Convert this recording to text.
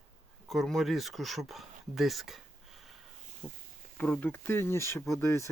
Корморізку, щоб диск продуктивніше, подивіться.